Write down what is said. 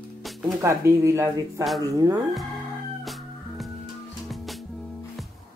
Pou m ka bere l avèk farin nan.